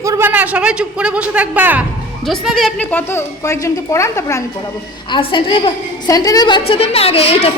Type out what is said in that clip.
করবা না, সবাই চুপ করে বসে থাকবা। জ্যোৎস্না দি, আপনি কয়েকজনকে পড়ান, তারপর আমি পড়াবো। আর সেন্টারের বাচ্চাদের না আগে এইটা।